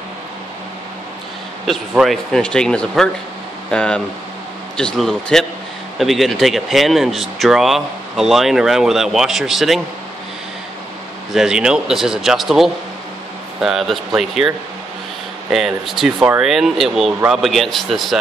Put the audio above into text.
Just before I finish taking this apart, just a little tip. It'd be good to take a pen and just draw a line around where that washer's sitting. Because as you know, this is adjustable, this plate here. And if it's too far in, it will rub against this